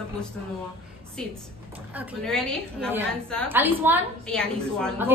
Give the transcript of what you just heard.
Supposed to know. Sit. Okay. You ready? Yeah. Answer. At least one? Yeah, at least one. Okay.